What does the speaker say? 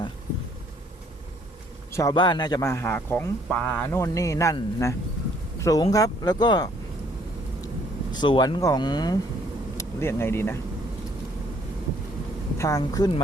ชาวบ้านน่าจะมาหาของป่าโน่นนี่นั่นนะ สูงครับแล้วก็ สวนของ เรียกไงดีนะ ทางขึ้น